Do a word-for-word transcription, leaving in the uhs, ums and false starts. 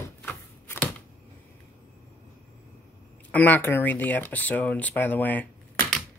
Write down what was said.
I'm not gonna read the episodes, by the way.